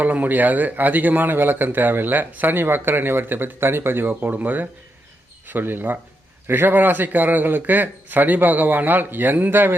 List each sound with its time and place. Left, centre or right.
0.0 s speech: right